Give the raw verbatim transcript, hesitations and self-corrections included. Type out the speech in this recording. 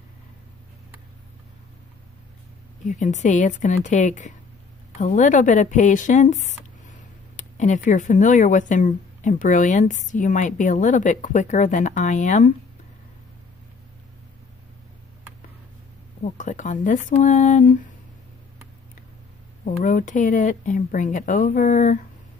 You can see it's gonna take a little bit of patience, and if you're familiar with Embrilliance, you might be a little bit quicker than I am. We'll click on this one. We'll rotate it and bring it over.